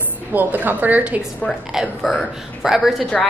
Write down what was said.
Well, the comforter takes forever, forever to dry.